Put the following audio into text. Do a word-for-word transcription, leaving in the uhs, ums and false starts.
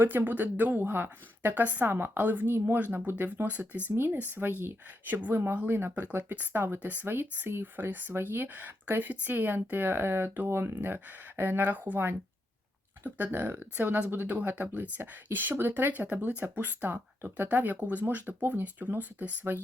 Потім буде друга, така сама, але в ній можна буде вносити зміни свої, щоб ви могли, наприклад, підставити свої цифри, свої коефіцієнти е, до е, нарахувань. Тобто е, це у нас буде друга таблиця. І ще буде третя таблиця пуста, тобто та, в яку ви зможете повністю вносити свої.